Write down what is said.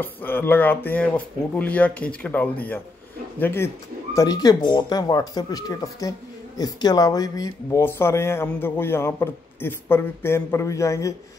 लगाते हैं, बस फोटो लिया, खींच के डाल दिया। जबकि तरीके बहुत हैं व्हाट्सएप स्टेटस के, इसके अलावा भी बहुत सारे हैं। हम देखो यहाँ पर इस पर भी पेन पर भी जाएंगे।